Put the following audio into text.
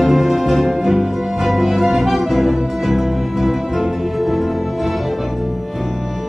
(no speech)